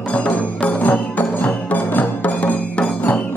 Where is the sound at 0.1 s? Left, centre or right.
Left.